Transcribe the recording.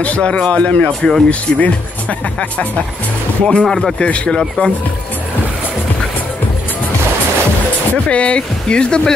Gençler alem yapıyor mis gibi. Onlar da teşkilattan. Köpek, yüzde.